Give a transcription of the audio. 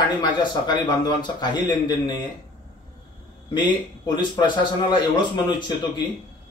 आणि माझ्या सहकारी बांधवांचं काही लेनदेन नाही आहे. मी पोलीस प्रशासनाला एवढंच म्हणू इच्छितो की.